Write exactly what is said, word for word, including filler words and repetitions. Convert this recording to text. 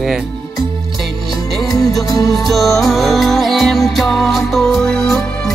Nghe. Tình đến rực rỡ em cho tôi ước.